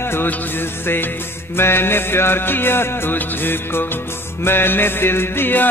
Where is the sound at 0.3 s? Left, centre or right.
Left.